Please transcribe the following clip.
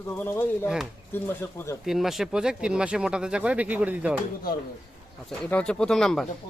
দেবো না ভাই, এটা 3 মাসের প্রজেক্ট। 3 মাসের প্রজেক্ট, 3 মাসে মোটা তাজা করে বিক্রি করে দিতে পারবে। আচ্ছা, এটা হচ্ছে প্রথম নাম্বার।